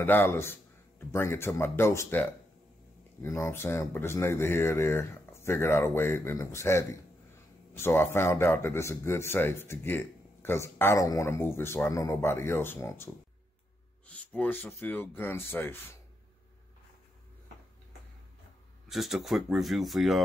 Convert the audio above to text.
Dollars to bring it to my doorstep. You know what I'm saying? But it's neither here nor there. I figured out a way, and it was heavy. So I found out that it's a good safe to get because I don't want to move it, so I know nobody else wants to. Sportsafield gun safe. Just a quick review for y'all.